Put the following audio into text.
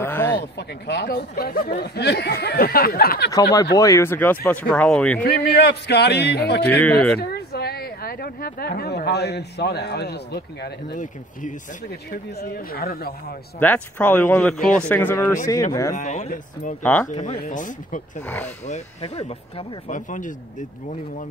Call the fucking cops. Ghostbusters? Call my boy. He was a Ghostbuster for Halloween. Beat me up, Scotty. Dude. Ghostbusters? I don't have that number. I don't know how I even saw that. I was just looking at it. I'm really confused. That's like a trippiest thing ever. I don't know how I saw it. That's probably one of the coolest things I've ever seen, man. I didn't smoke Huh? yesterday. I didn't smoke tonight. What? Can I borrow your phone? My phone just, it won't even let me.